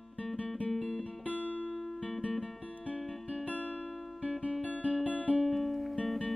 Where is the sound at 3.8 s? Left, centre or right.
Centre.